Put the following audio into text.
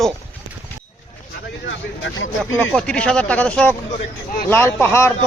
1,30,000 টাকা দর্শক, লাল পাহাড়।